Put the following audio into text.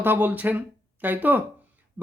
কথা বলছেন, তাই তো?